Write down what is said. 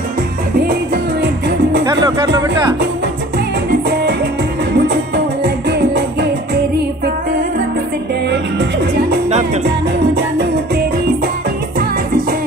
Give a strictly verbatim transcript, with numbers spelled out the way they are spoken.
कर लो कर लो बेटा। मुझको लगे लगे तेरी फितरत से डर, जानू डांस कर। जानू जानू तेरी सारी साजिशें।